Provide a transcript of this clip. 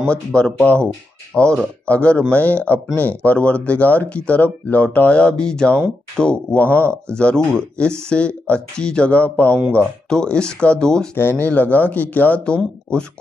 बरपा हो और अगर मैं अपने परवरदिगार की तरफ लौटाया भी जाऊं तो वहाँ ज़रूर इससे अच्छी जगह पाऊंगा। तो इसका दोस्त कहने लगा कि क्या तुम उस।